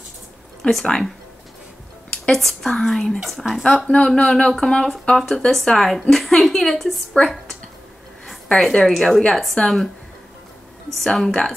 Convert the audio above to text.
It's fine. It's fine, it's fine. Oh, no, no, no, come off to this side. I need it to spread. All right, there we go. We got some got